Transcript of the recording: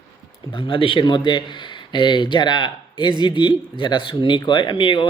বাংলাদেশের মধ্যে যারা এজিদি, যারা সুন্নি কয়, আমি।